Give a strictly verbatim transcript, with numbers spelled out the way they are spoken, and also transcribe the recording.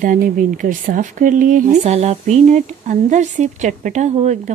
दाने बीनकर साफ कर लिए हैं। मसाला पीनट अंदर से चटपटा हो एकदम।